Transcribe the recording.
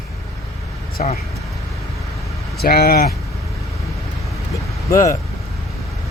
자, 뭐.